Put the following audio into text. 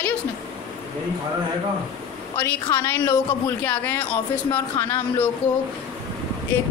उसने नहीं खाना है कहाँ? और ये खाना इन लोगों का भूल के आ गए हैं ऑफिस में, और खाना हम लोगों को एक।